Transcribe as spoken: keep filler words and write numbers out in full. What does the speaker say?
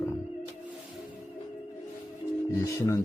이 시는.